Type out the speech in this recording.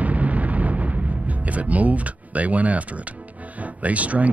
If it moved, they went after it. They strangled.